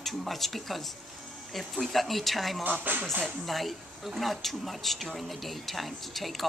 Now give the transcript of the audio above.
Too much because if we got any time off, it was at night, not too much during the daytime to take